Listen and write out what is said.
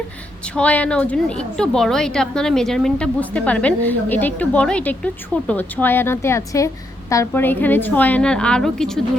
6 আনা ওজন, একটু বড়, এটা আপনারা মেজারমেন্টটা বুঝতে পারবেন। এটা একটু বড়, এটা একটু ছোট, 6 আনাতে আছে। তারপরে এখানে 6 আনার আরও কিছু দুল।